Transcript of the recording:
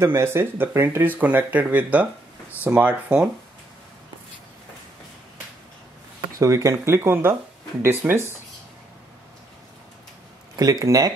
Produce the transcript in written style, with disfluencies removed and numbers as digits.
The message, the printer is connected with the smartphone. So we can click on the dismiss, click next.